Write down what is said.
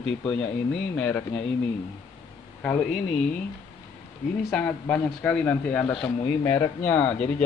Tipenya ini, mereknya ini. Kalau ini sangat banyak sekali nanti Anda temui mereknya. Jadi